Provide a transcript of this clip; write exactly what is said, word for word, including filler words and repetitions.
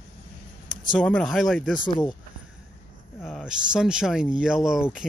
So I'm gonna highlight this little uh, sunshine yellow.